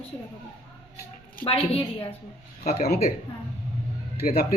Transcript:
অবশ্যই দেখাবো, বাড়ি গিয়ে দিয়ে আসবো। কাকে, আমাকে? হ্যাঁ। ঠিক আছে, আপনি।